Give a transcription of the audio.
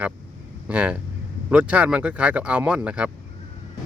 ครับ รสชาติมันคล้ายๆกับอัลมอนด์นะครับ